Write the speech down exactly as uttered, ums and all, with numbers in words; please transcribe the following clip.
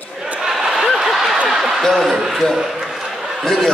क्या मतलब क्या? नहीं।